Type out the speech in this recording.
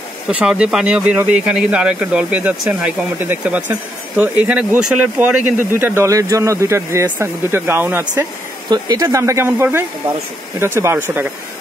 তো শাওয়ার দিয়ে পানিও বের হবে। এখানে কিন্তু আরো একটা ডল পেয়ে যাচ্ছেন, হাই কমোডে দেখতে পাচ্ছেন। তো এখানে গোসলের পরে কিন্তু দুইটা ডলের জন্য দুইটা ড্রেস, দুইটা গাউন আছে। তো এটার দামটা কেমন পড়বে? 1200। এটা হচ্ছে 1200 টাকা।